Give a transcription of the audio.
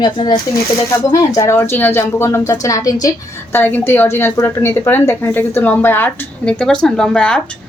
আমি আপনাদের আজকে মেপে দেখাবো। হ্যাঁ, যারা অরিজিনাল জাম্বো কন্ডম চাচ্ছেন 8 ইঞ্চি, তারা কিন্তু এই অরিজিনাল প্রোডাক্টটা নিতে পারেন। দেখেন এটা কিন্তু লম্বায় 8, দেখতে পাচ্ছেন লম্বায় 8।